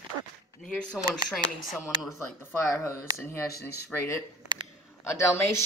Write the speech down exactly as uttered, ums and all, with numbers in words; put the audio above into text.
And here's someone training someone with like the fire hose, and he actually sprayed it. A Dalmatian.